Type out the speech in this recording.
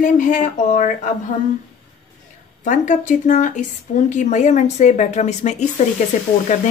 Flame है और अब हम 1 कप जितना इस स्पून की मेजरमेंट से बैटर हम इसमें इस तरीके से पोर कर देंगे।